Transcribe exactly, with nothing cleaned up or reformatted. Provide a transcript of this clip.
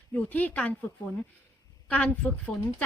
อยู่ที่การฝึกฝน การฝึกฝนจะ